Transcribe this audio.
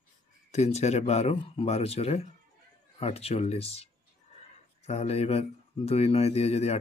3 4 12, 12 4 48। তাহলে এবার 2 9 দিয়ে যদি